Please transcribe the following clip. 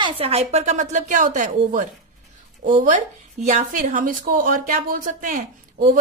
ऐसे हाइपर का मतलब क्या होता है? ओवर, ओवर, या फिर हम इसको और क्या बोल सकते हैं?